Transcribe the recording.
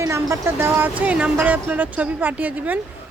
এই নাম্বারটা দেওয়া আছে, এই নাম্বারে আপনারা ছবি পাঠিয়ে দিবেন।